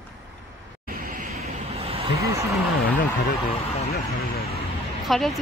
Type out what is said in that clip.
120이면 완전 가려져. 완전 가려져야 돼. 가려지.